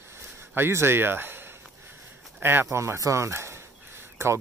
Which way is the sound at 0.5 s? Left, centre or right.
Right.